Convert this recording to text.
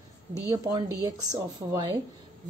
D upon dx of y.